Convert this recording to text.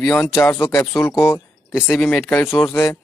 वियॉन 400 capsule को किसी भी मेडिकल स्टोर से।